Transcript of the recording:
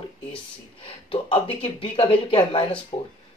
AC। तो अब देखिए b का वैल्यू क्या है, -4।